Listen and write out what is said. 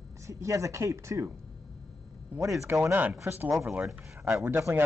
He has a cape, too. What is going on? Crystal Overlord. All right, we're definitely